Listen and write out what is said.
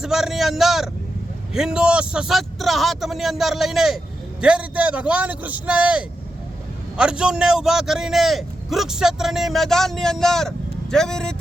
દેશભરની અંદર હિન્દુઓ સશસ્ત્ર હાથની અંદર લઈને જે રીતે ભગવાન કૃષ્ણએ અર્જુનને ઊભા કરીને કુરુક્ષેત્રની મેદાનની અંદર જેવી રીતે.